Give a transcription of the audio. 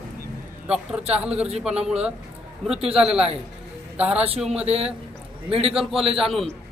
डॉक्टरच्या हलगर्जीपणामुळं मृत्यू झालेला आहे. धाराशिवमध्ये मेडिकल कॉलेज आणून.